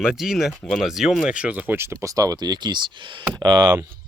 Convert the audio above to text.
Надійне, вона зйомна, якщо захочете поставити якісь.